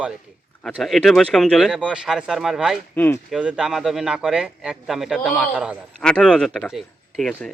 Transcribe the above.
Quality. আচ্ছা, এটার বয়স কেমন চলে? এটা বয়স 4.5 মাস ভাই। কেউ যদি দামাদামি না করে একদম এটার দাম 18,000। 18,000 টাকা। জি। ঠিক আছে।